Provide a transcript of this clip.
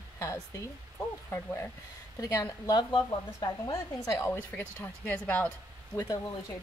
Has the gold hardware. But again, love, love, love this bag. And one of the things I always forget to talk to you guys about with a Lily J.